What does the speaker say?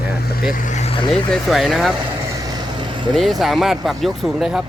สเปคคันนี้สวยๆนะครับ ตัวนี้สามารถปรับยกสูงได้ครับ